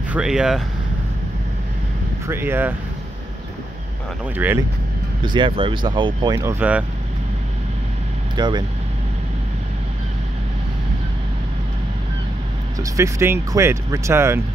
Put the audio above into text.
Pretty well, annoyed really, because the Evero is the whole point of going. So it's 15 quid return.